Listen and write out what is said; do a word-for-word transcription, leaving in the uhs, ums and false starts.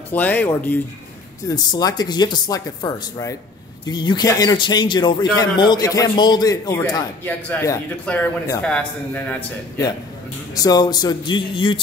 Play, or do you select it? Because you have to select it first, right? You, you can't Yes. interchange it over. You can't No, no, no. mold. You can't Yeah, once you, mold it over time. yeah, Yeah, exactly. Yeah. You declare it when it's Yeah. cast, and then that's it. Yeah. Mm-hmm. So so do you, you.